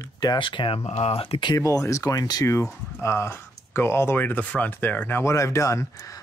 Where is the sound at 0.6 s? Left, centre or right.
Left.